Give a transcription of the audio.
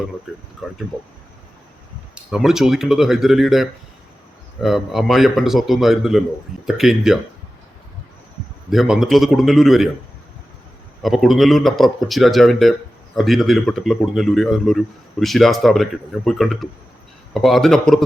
കാണിക്കുമ്പോൾ നമ്മൾ ചോദിക്കേണ്ടത് ഹൈദരലിയുടെ അമ്മായിയപ്പന്റെ സ്വത്തൊന്നും ആയിരുന്നില്ലല്ലോ തെക്കേ ഇന്ത്യ. അദ്ദേഹം വന്നിട്ടുള്ളത് കൊടുങ്ങല്ലൂർ വരെയാണ്. അപ്പൊ കൊടുങ്ങല്ലൂരിനപ്പുറം കൊച്ചി രാജാവിന്റെ അധീനതയിൽപ്പെട്ടിട്ടുള്ള കൊടുങ്ങല്ലൂർ, അതിനുള്ളൊരു ശിലാസ്ഥാപനമൊക്കെ ഉണ്ട്, ഞാൻ പോയി കണ്ടിട്ടുണ്ട്. അപ്പൊ അതിനപ്പുറത്ത്